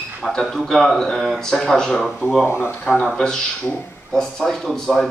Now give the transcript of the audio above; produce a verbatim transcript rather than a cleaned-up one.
A ta druga e, cecha, że była ona tkana bez szwu, Das zeigt uns seinen